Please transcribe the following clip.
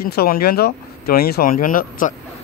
车王圈车，901车王圈的在。